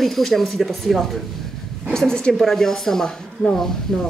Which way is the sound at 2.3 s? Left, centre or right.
Centre.